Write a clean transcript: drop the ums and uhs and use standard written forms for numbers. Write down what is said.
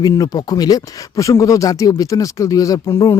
বিভিন্ন পক্ষ মিলে। প্রসঙ্গত, জাতীয় বেতন স্কেল 2015।